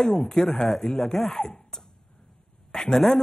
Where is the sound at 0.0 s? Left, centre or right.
Left.